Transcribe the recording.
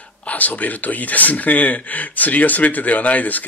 遊べるといいですね。釣りが全てではないですけ